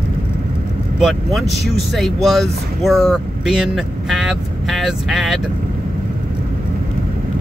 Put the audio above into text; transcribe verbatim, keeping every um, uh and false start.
But once you say was, were, been, have, has, had,